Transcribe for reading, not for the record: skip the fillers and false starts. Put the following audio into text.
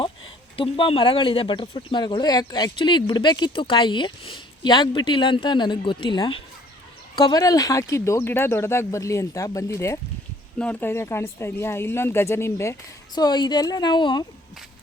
ತುಂಬ ಮರಗಳಿದೆ, butter fruit ಮರಗಳು. ಯಾಕೆ ಆ್ಯಕ್ಚುಲಿ ಈಗ ಬಿಡಬೇಕಿತ್ತು ಕಾಯಿ, ಯಾಕೆ ಬಿಟ್ಟಿಲ್ಲ ಅಂತ ನನಗೆ ಗೊತ್ತಿಲ್ಲ. ಕವರಲ್ಲಿ ಹಾಕಿದ್ದು ಗಿಡ ದೊಡ್ಡದಾಗಿ ಬರಲಿ ಅಂತ ಬಂದಿದೆ. ನೋಡ್ತಾ ಇದೆಯಾ, ಕಾಣಿಸ್ತಾ ಇದೆಯಾ? ಇಲ್ಲೊಂದು ಗಜನಿಂಬೆ. ಸೊ ಇದೆಲ್ಲ ನಾವು.